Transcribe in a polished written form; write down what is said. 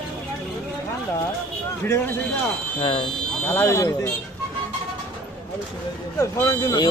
হ্যাঁ। এই।